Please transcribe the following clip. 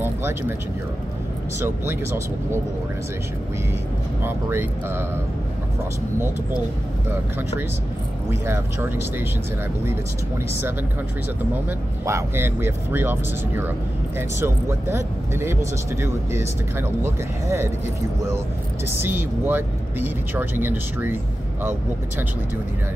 Well, I'm glad you mentioned Europe. So Blink is also a global organization. We operate across multiple countries. We have charging stations in, I believe it's 27 countries at the moment. Wow. And we have 3 offices in Europe. And so what that enables us to do is to kind of look ahead, if you will, to see what the EV charging industry will potentially do in the United